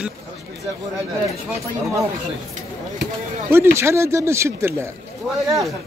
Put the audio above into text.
وين شحال هذا نشد لا؟